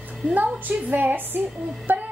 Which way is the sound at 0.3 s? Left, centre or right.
Right.